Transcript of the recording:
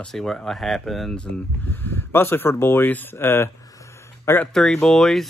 See what happens, and mostly for the boys. I got three boys.